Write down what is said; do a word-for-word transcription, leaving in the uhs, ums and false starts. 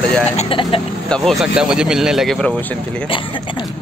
जाए, तब हो सकता है मुझे मिलने लगे प्रमोशन के लिए।